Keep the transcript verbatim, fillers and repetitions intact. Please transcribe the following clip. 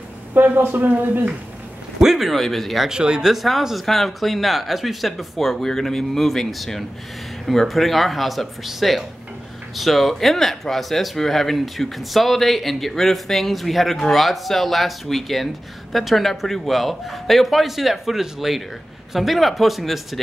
But I've also been really busy. We've been really busy, actually. This house is kind of cleaned out. As we've said before, we are gonna be moving soon, and we're putting our house up for sale. So in that process, we were having to consolidate and get rid of things. We had a garage sale last weekend. That turned out pretty well. Now you'll probably see that footage later, because I'm thinking about posting this today.